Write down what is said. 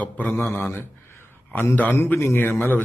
அப்புறம் தான் நான். அந்த அன்பு நீங்க என் மேல.